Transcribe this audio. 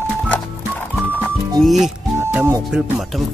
Wih, ada mobil pemadam.